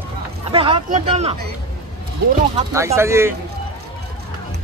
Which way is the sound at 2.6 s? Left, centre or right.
Centre.